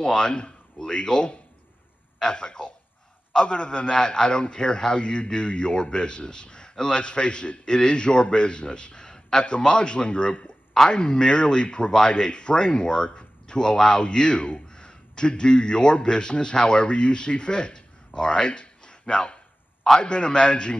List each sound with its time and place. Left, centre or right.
0.0 s a man's voice: left